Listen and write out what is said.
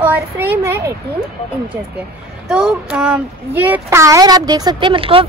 और फ्रेम है 18 इंचेस के। तो ये टायर आप देख सकते हैं, मेरे को।